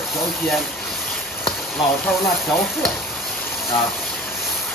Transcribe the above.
调鲜，老抽呢调色啊。